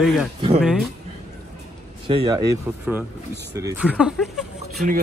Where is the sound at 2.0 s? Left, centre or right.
Centre.